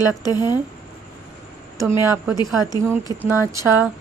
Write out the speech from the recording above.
लगते हैं। तो मैं आपको दिखाती हूँ कितना अच्छा।